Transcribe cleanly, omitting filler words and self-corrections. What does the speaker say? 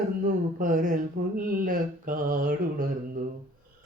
പരൽ മുല്ലക്കാടുണർന്നു.